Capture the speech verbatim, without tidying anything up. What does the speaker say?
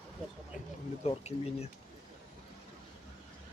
Помідорки міні.